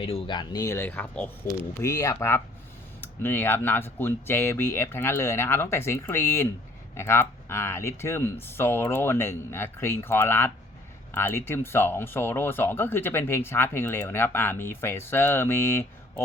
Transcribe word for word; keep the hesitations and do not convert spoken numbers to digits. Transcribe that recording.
ไปดูกันนี่เลยครับ โอ้โหเพียบครับ นี่ครับนามสกุล JBF ทั้งนั้นเลยนะเอาตั้งแต่เสียง clean นะครับอ่า rhythm solo หนึ่งนะ clean chorus อ่า rhythm สองโซโล่สองก็คือจะเป็นเพลงช้าเพลงเร็วนะครับอ่ามี phaser มี